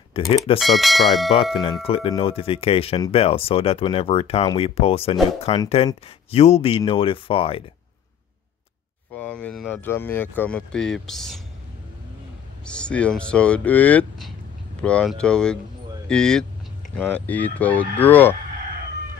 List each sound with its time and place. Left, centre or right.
0.1 s speech: left
0.6 s speech: centre
1.3 s speech: left
9.1 s speech: centre
12.6 s speech: centre